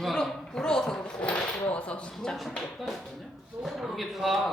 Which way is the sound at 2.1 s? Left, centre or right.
Centre.